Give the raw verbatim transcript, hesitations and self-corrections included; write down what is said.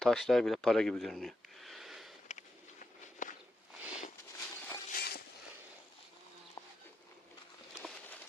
Taşlar bile para gibi görünüyor.